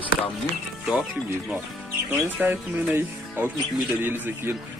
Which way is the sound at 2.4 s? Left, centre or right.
Right.